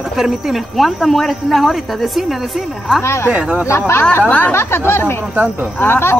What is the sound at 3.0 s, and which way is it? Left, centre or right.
Speech, left.